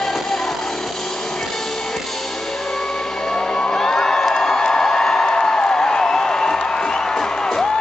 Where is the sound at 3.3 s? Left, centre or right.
Centre.